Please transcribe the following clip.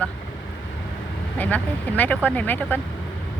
เห็นไหมเห็นไหมทุกคน เห็นไหมทุกคน